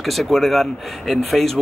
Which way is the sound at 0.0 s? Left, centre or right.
Centre.